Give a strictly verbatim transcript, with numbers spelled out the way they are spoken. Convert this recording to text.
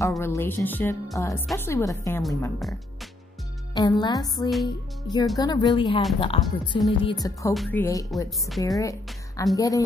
a relationship, uh, especially with a family member. And lastly, you're gonna really have the opportunity to co-create with spirit. I'm getting